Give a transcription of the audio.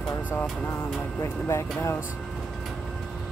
Cars off and on, like right in the back of the house.